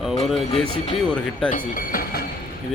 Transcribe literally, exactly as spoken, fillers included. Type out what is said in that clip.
ஒரு ஜேசிபி, ஒரு ஹிட்டாச்சி. இது.